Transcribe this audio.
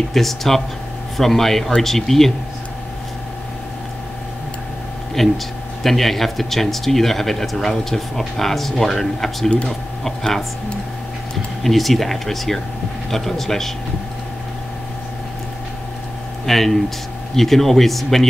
This top from my RGB, and then I have the chance to either have it as a relative oppath or an absolute oppath. And you see the address here, dot dot slash. And you can always, when you